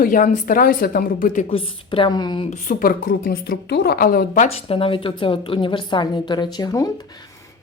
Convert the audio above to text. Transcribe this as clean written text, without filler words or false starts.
Я не стараюся там робити якусь прям суперкрупну структуру, але от бачите, навіть оце от універсальний, до речі, ґрунт.